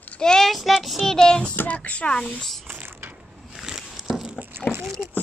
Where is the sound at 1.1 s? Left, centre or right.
Centre.